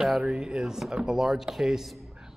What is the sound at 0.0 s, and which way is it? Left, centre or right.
Speech, centre.